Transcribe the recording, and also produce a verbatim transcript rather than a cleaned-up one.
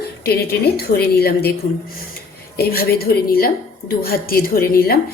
টেনে টেনে ধরে নিলাম। দেখুন, এইভাবে ধরে নিলাম, দু হাত দিয়ে ধরে নিলাম।